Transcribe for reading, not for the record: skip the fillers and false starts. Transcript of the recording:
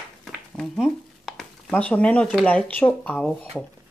Más o menos yo la he hecho a ojo.